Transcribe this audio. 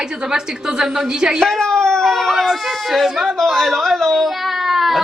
Zobaczcie, kto ze mną dzisiaj jest. Hello! Siemano, elo, elo!